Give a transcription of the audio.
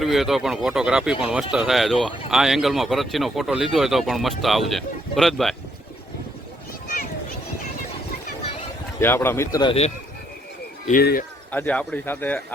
હોય તો પણ ફોટોગ્રાફી પણ મસ્ત થાય. જો આ એંગલમાં ભરતસિંહનો ફોટો લીધો હોય તો પણ મસ્ત આવશે. ભરતભાઈ એ આપણા મિત્ર છે, એ આજે આપણી સાથે.